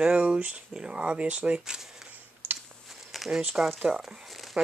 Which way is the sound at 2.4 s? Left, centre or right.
Right.